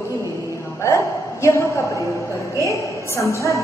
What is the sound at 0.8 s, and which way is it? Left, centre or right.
A man's voice, left.